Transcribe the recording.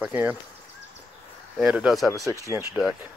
I can. And it does have a 60-inch deck.